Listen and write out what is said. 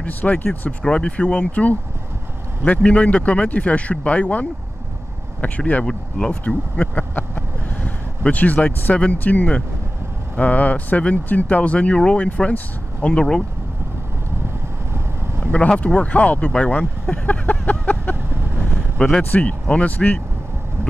Dislike it, subscribe if you want to. Let me know in the comment if I should buy one. Actually, I would love to. But she's like 17,000 euro in France on the road. I'm gonna have to work hard to buy one. But let's see. Honestly,